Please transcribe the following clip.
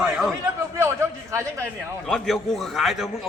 เอา มีแล้วเปรี้ยวๆ เจ้าสิขายจังใดเนี่ย เอา ร้อนเดียวกูก็ขาย แต่มึงเอา